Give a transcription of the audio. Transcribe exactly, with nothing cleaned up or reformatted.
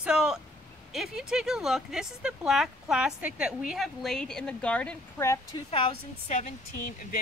So if you take a look, this is the black plastic that we have laid in the Garden Prep two thousand seventeen video.